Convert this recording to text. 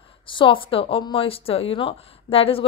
softer or moister, you know, that is